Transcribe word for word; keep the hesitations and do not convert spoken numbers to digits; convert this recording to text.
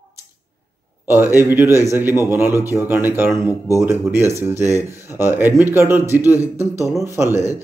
এই ভিডিঅ'টো একজেক্টলি মই বনালোঁ কিহৰ কাৰণে? কাৰণ মোক বহুতে সুধি আছিল যে এডমিট কাৰ্ডত যিটো একদম তলৰ ফালে।